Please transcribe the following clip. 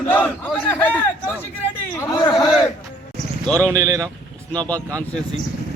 గౌరవనీయులైన హుస్నాబాద్ కాన్స్టిట్యున్సీ.